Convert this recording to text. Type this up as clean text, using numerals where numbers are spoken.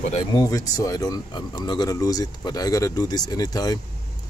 But I move it so I'm not gonna lose it. But I gotta do this anytime.